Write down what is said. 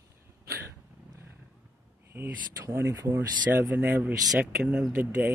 He's 24/7 every second of the day.